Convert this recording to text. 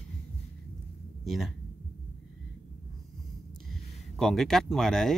Vậy nè. Còn cái cách mà để